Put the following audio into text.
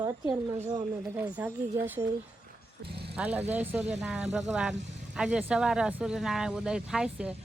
અત્યારમાં જો અમે બધા જાગી ગયા છે. હાલો, જય સૂર્યનારાયણ ભગવાન. આજે સવારે સૂર્યનારાયણ ઉદય થાય છે.